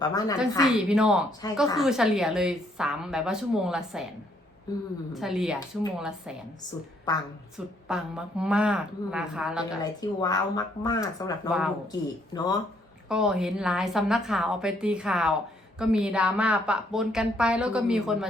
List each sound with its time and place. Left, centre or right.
0.0 s speech: centre
0.9 s a woman's voice: centre
4.7 s speech: centre
5.1 s a woman's voice: centre
7.1 s speech: centre
7.9 s a woman's voice: centre
9.8 s speech: centre
13.1 s a woman's voice: centre